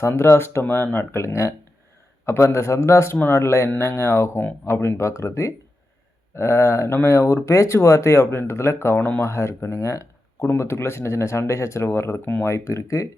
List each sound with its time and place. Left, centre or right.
0.1 s speech: left
9.2 s speech: left